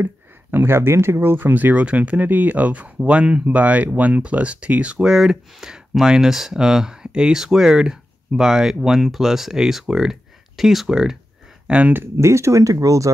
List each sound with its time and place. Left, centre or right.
0.0 s speech: right
5.0 s speech: centre
11.6 s a sound: right
11.9 s speech: right